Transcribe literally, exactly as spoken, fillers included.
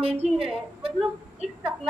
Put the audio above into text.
Amazing है, मतलब एक सपना।